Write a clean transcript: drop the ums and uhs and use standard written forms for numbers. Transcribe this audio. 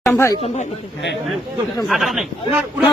ভাই।